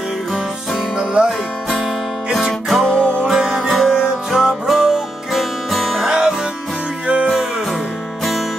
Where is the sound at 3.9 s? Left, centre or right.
Centre.